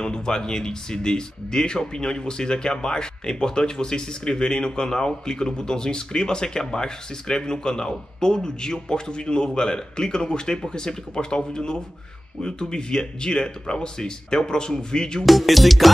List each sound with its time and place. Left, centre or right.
0.0 s speech: left
15.2 s music: centre